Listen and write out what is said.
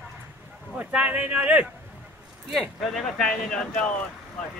ओ चाहिँदैन अरे। के? सोधेको चाहिँदैन अन्त।